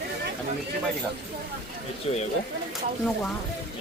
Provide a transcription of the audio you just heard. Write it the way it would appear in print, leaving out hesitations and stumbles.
आणि मिरची पाहिजे का? मिरची होय. नको हा.